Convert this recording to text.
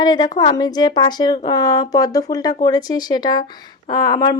আর এই দেখো আমি যে পাশের পদ্ম ফুলটা করেছি সেটা আমার।